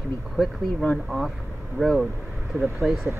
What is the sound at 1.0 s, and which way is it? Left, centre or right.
Speech, centre.